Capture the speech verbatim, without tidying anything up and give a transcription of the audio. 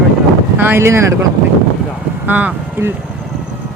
ಹಾಂ, ಇಲ್ಲಿಂದ ನಡ್ಕೊಂಡು ಹೋಗ್ಬೇಕು. ಹಾಂ, ಇಲ್ಲಿ.